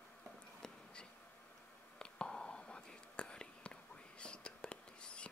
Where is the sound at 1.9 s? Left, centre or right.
Centre.